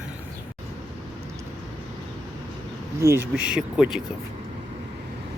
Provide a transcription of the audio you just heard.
Лежбище котиков.